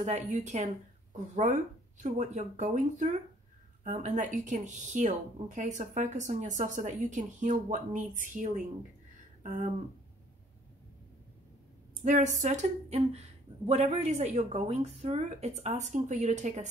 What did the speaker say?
that you can grow through what you're going through, and that you can heal, okay? So focus on yourself so that you can heal what needs healing. There are certain, in whatever it is that you're going through, it's asking for you to take a